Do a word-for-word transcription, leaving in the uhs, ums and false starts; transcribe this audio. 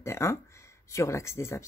T un sur l'axe des abscisses.